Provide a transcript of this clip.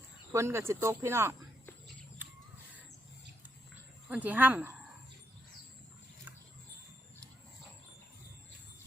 ฝนก็สิตกพี่น้อง ฝนสิห้ำ